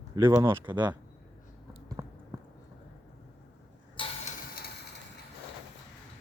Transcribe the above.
Ліва ножка, да.